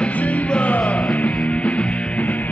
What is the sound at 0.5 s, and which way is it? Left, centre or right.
Music, left.